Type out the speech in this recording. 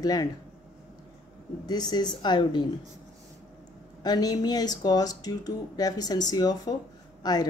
Gland. This is iodine. Anemia is caused due to deficiency of iron.